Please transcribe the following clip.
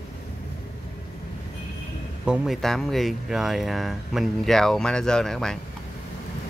48 GB rồi, mình vào manager này các bạn.